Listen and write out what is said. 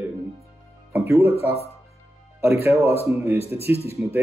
computerkraft, og det kræver også en statistisk model.